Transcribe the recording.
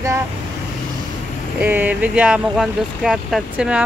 E vediamo quando scatta il semaforo.